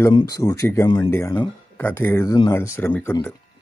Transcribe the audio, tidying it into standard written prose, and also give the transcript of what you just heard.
സൂക്ഷിക്കാൻ വേണ്ടിയാണ് കഥ എഴുതുന്ന ആൾ ശ്രമിക്കുന്നത്.